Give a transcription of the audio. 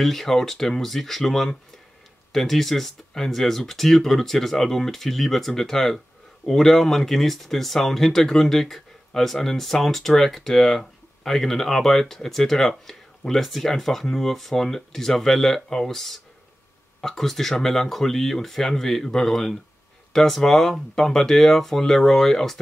Milchhaut der Musik schlummern, denn dies ist ein sehr subtil produziertes Album mit viel Liebe zum Detail. Oder man genießt den Sound hintergründig als einen Soundtrack der eigenen Arbeit etc. und lässt sich einfach nur von dieser Welle aus akustischer Melancholie und Fernweh überrollen. Das war Bambadea von Leroy aus